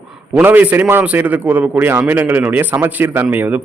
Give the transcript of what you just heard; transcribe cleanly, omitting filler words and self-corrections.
உணவை செரிமானம் செய்யறதுக்கு உதவக்கூடிய அமிலங்களினுடைய சமச்சீர் தன்மையை வந்து